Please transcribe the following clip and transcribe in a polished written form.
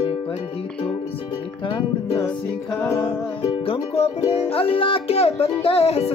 पर ही तो उसने था उड़ना सीखा। गम को अपने अल्लाह के बंदे।